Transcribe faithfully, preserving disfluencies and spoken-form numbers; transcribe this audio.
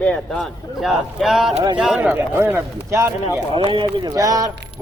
બે ત્રણ ચાર ચાર ચાર ચાર રૂપિયા ચાર.